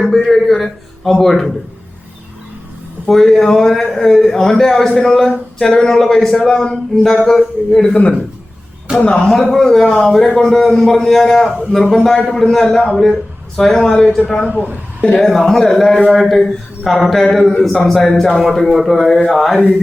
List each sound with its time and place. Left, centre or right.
0.0 s a man's voice: centre
3.1 s speech: centre
9.1 s a man's voice: centre
15.1 s a man's voice: centre